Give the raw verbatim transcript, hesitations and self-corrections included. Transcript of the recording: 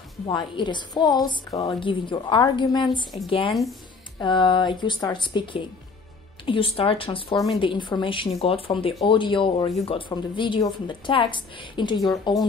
why it is false, uh, giving your arguments. Again, uh, you start speaking. You start transforming the information you got from the audio or you got from the video, from the text, into your own.